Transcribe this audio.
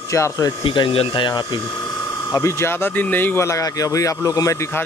400 HP का engine था यहाँ पे भी। अभी ज़्यादा दिन नहीं हुआ लगा के, अभी आप लोगों को मैं दिखा।